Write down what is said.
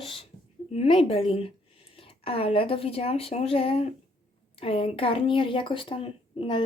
Maybelline, ale dowiedziałam się, że Garnier jakoś tam.